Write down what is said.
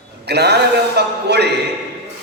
ಜ್ಞಾನವೆಂಬ ಕೋಳಿ.